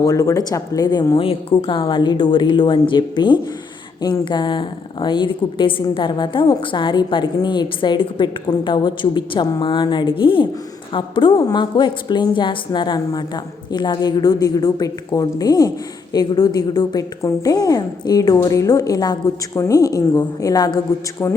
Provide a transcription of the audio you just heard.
వాళ్ళు కూడా చెప్పలేదేమో ఎక్కువ కావాలి డోరీలు అని చెప్పి. ఇంకా ఇది కుట్టేసిన తర్వాత ఒకసారి పరిగిని ఎటు సైడ్కి పెట్టుకుంటావో చూపించమ్మా అని అడిగి అప్పుడు మాకు ఎక్స్ప్లెయిన్ చేస్తున్నారు అనమాట. ఇలాగ ఎగుడు దిగుడు పెట్టుకోండి, ఎగుడు దిగుడు పెట్టుకుంటే ఈ డోరీలు ఇలా గుచ్చుకొని ఇంగో ఇలాగ గుచ్చుకొని.